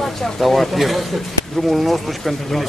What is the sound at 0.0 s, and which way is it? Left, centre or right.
Speech, centre.